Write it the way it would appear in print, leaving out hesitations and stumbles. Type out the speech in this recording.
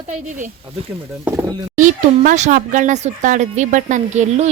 ಅದಕ್ಕೆ ಮೇಡಮ್, ಇದರಲ್ಲಿ ಈ ತುಂಬ ಶಾಪ್ಗಳನ್ನ ಸುತ್ತಾಡಿದ್ವಿ, ಬಟ್ ನನಗೆಲ್ಲೂ.